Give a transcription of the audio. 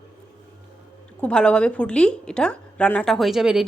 খুব ভালোভাবে ফুটলেই এটা রান্নাটা হয়ে যাবে রেডি।